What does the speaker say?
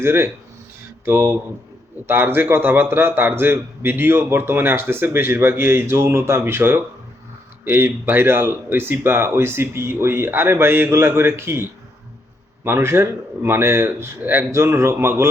নিজেরে। তো তার যে কথাবার্তা, তার যে ভিডিও বর্তমানে আসতেছে বেশিরভাগই এই যৌনতা বিষয়ক, এই ভাইরাল, ওই সিপা, ওই সিপি, ওই আরে ভাই এগুলা করে কি মানুষের মানে একজন।